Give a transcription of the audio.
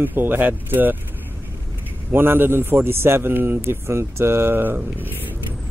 Had 147 different.